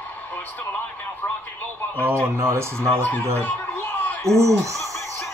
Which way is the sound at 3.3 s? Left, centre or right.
Left.